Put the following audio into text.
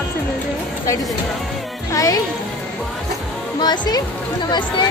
आपसे मिल रहे हैं। हाय मौसी, नमस्ते।